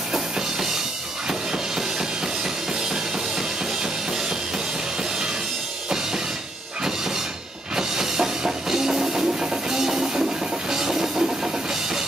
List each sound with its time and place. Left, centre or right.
1.5 s music: centre
7.7 s music: centre
10.7 s train: centre